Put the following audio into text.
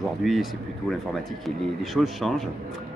Aujourd'hui, c'est plutôt l'informatique et les choses changent.